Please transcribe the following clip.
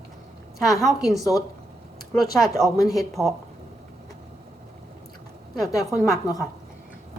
ถ้าเฮากินสด รสชาติจะออกเหมือนเห็ดเผาะ แล้วแต่คนมักเนาะค่ะ